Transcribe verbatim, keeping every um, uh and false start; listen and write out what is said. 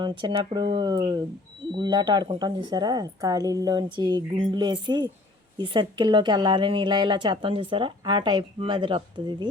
చిన్నప్పుడు గుళ్ళాట ఆడుకుంటాం చూసారా, ఖాళీల్లోంచి గుండ్లు వేసి ఈ సర్కిల్లోకి వెళ్ళాలని ఇలా ఇలా చేస్తాం చూసారా, ఆ టైప్ మాదిరి వస్తుంది ఇది.